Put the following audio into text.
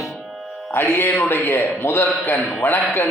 அடியேனுடைய முதற்கண் வணக்க.